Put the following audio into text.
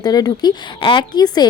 ভেতরে ঢুকি, একই সেম।